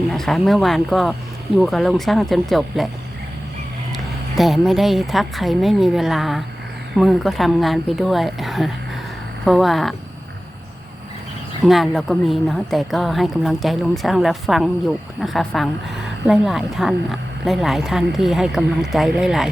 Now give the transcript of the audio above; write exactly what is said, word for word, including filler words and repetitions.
นะคะ เมื่อวานก็อยู่กับลุงช่างจนจบแหละ แต่ไม่ได้ทักใครไม่มีเวลา มือก็ทำงานไปด้วย เพราะว่า งานเราก็มีเนาะแต่ก็ให้กำลังใจลุงช่างและฟังอยู่นะคะ ฟังหลายๆท่านอะหลายๆท่านที่ให้กำลังใจหลายๆ